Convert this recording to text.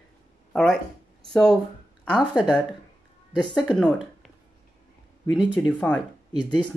Alright, so after that, the second node we need to define is this.